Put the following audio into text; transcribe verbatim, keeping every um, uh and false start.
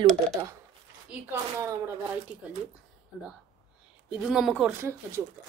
ഉണ്ട് കേട്ടോ. ഈ കാണുന്നതാണ് നമ്മുടെ വെറൈറ്റി കല്ല്. കണ്ടോ, ഇത് നമുക്ക് കുറച്ച് വെച്ച് കൊടുക്കാം.